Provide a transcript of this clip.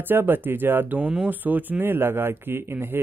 चाचा भतीजा दोनों सोचने लगा कि इन्हें।